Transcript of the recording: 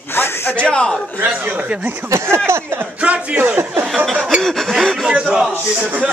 A job. Crack dealer. I feel like I'm Crack dealer. Crack dealer. You're the boss.